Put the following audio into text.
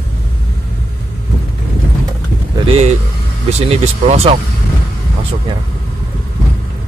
Jadi bis ini bis pelosok masuknya.